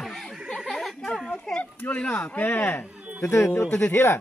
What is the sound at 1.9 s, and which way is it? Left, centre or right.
Speech, left.